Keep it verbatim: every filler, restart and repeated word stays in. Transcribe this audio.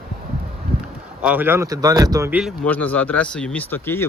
А оглянути даний автомобіль можна за адресою: місто Київ.